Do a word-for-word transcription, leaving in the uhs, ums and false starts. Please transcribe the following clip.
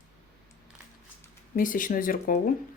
Місячно-зіркову.